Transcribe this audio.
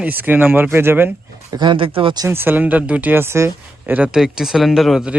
Screen number পেয়ে যাবেন। এখানে দেখতে পাচ্ছেন সিলিন্ডার দুটি আছে, এটাতে একটি সিলিন্ডার, ওটাতে।